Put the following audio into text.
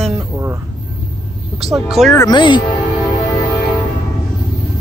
Or looks like clear to me.